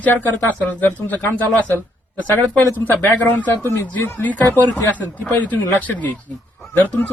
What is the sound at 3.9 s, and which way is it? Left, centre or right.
Speech, left.